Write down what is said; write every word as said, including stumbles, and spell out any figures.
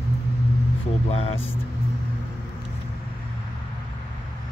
Full blast.